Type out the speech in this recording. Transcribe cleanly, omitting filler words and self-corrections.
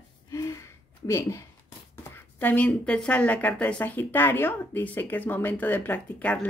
Bien. También te sale la carta de Sagitario. Dice que es momento de practicar.